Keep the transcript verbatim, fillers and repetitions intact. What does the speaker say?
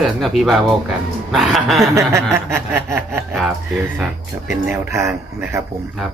อเนี่ยพี่บ่าเว้ากัน ครับเดี๋ยวสั่น ก็เป็นแนวทางนะครับผม ครับ